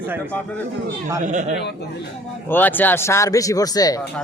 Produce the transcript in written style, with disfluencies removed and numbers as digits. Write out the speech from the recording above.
ও আচ্ছা, সার বেশি পড়ছে।